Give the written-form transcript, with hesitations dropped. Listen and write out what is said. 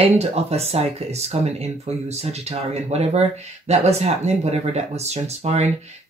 End of a cycle is coming in for you, Sagittarian. Whatever that was happening, whatever that was transpiring,